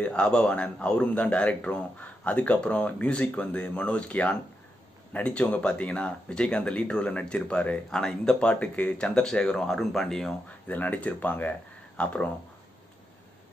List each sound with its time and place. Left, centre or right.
0.0 s a man's voice: centre
10.7 s a man's voice: centre